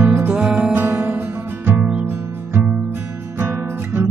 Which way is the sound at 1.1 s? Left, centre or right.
Right.